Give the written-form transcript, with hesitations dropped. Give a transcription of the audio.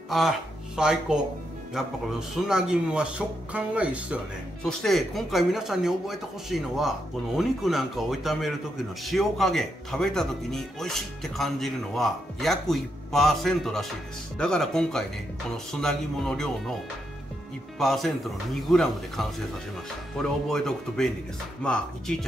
あ、最高。やっぱこの砂肝は食感がいいっすよね。そして今回皆さんに覚えてほしいのは、このお肉なんかを炒める時の塩加減、食べた時に美味しいって感じるのは約 1% らしいです。だから今回ね、この砂肝の量の 1% の 2g で完成させました。これ覚えておくと便利です。まあいちいち